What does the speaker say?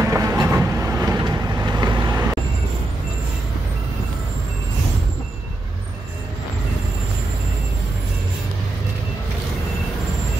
(no speech)